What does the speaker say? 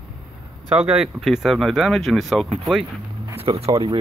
Tailgate appears to have no damage and is sold complete. It's got a tidy rear.